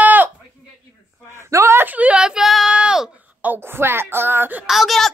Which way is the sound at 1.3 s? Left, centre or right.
Right.